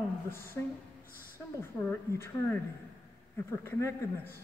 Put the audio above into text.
The symbol for eternity and for connectedness.